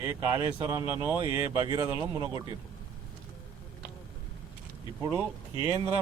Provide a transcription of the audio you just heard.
ఏ కాళేశ్వరంలోనో ఏ భగీరథంలో మునగొట్టిర్రు. ఇప్పుడు కేంద్రం.